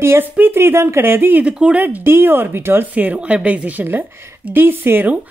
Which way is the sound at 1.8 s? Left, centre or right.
Right.